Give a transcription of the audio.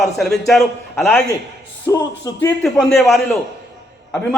సెలవిచ్చారు. అలాగే సుకీర్తి పొందే వారిలో.